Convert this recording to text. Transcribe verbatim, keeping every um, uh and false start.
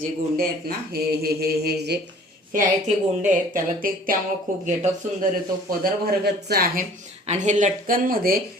जे गोंडे आहेत ना, हे हे हे हे जे हे आहेत, हे गोंडे आहेत त्याला ते, त्यामुळे खूप गेटअप सुंदर येतो. पदर भरगतचा आहे आणि हे लटकनमध्ये.